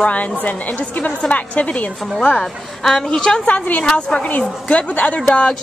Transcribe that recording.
Runs and just give him some activity and some love. He's shown signs of being housebroken. He's good with other dogs.